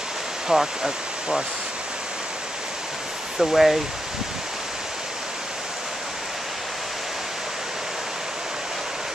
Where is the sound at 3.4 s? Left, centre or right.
Centre.